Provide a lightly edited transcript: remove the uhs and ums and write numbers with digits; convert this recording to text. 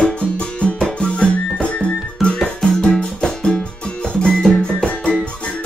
(no speech)